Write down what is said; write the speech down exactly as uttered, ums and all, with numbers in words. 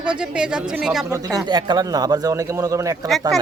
গজে পেয়ে যাচ্ছেন এই কাপড়টা। সবগুলোতে কিন্তু এক কালার না, আবার যে অনেকে মনে করবেন এক কালার তা না।